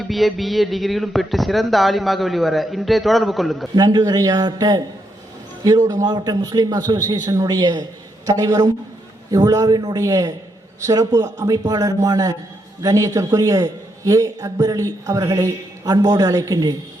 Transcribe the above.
BA, BA டிகிரிகளும் பெற்று சிறந்த ஆலிமாக வெளிவர இன்றே தொடர்பு கொள்ளுங்கள். நன்றியுரையாற்ற ஈரோடு மாவட்ட முஸ்லீம் அசோசியேஷனுடைய தலைவரும் இவ்விழாவினுடைய சிறப்பு அமைப்பாளருமான கண்ணியத்திற்குரிய ஏ. அக்பர் அலி அவர்களை அன்போடு அழைக்கின்றேன்.